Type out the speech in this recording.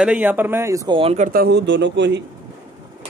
पहले यहाँ पर मैं इसको ऑन करता हूँ दोनों को ही।